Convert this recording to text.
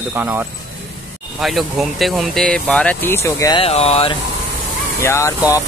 दुकान और। भाई लोग घूमते घूमते 12:30 हो गया है और यार कॉप।